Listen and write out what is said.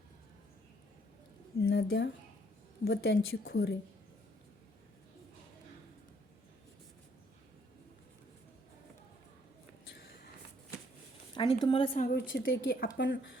नद्या व त्यांची खोरे. आणि तुम्हाला सांगू इच्छिते की आपण.